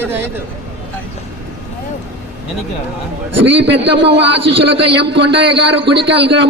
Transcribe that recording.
శ్రీ పెద్దమ్మ ఆశీస్సులతో ఎం కొండయ్య గారు గుడికల్.